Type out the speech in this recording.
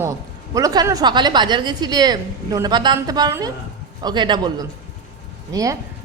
বললো কেন সকালে বাজার গেছিলে, ধনে পাতা আনতে পারোনি? ওকে এটা বললাম। নিয়ে।